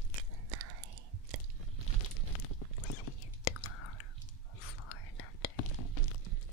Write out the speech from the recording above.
Good night. See you tomorrow for another.